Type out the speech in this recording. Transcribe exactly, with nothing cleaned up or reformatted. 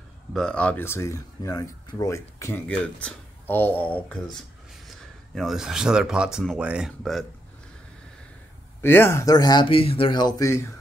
But obviously, you know, you really can't get it all, all, 'cause, you know, there's, there's other pots in the way. But, but yeah, they're happy, they're healthy.